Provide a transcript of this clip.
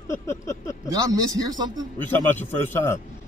Did I mishear something? We were talking about your first time.